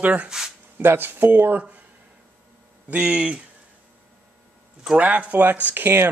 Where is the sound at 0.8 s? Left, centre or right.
Right.